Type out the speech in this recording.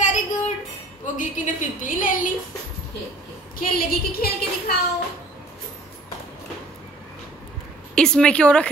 Very good. वो geeky ने फिर ले ली। खेल लेगी कि खेल के दिखाओ। इसमें क्यों रख?